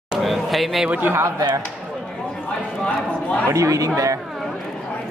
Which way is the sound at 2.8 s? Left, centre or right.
Centre.